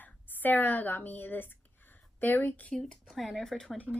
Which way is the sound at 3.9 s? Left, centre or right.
Right.